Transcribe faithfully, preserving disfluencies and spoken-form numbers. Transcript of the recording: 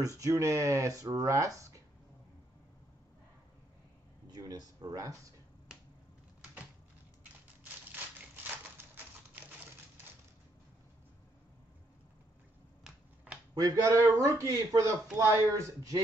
Joonas Rask. Joonas Rask. We've got a rookie for the Flyers, Jake.